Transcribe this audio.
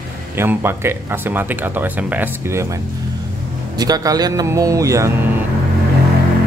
Yang pakai AC Matic atau SMPS gitu ya men. Jika kalian nemu yang